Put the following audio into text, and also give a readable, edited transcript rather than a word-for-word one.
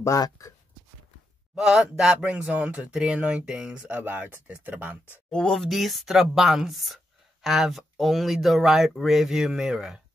Back. But that brings on to three annoying things about this Trabant. All of these Trabants have only the right rearview mirror.